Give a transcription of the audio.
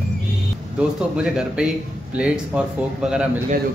दोस्तों मुझे घर पे ही प्लेट्स और फोक वगैरह मिल गए जो।